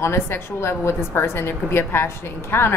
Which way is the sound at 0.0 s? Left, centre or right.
Left.